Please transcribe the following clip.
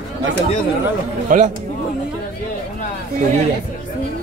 Ahí está el 10, regalo. Hola. Yuya.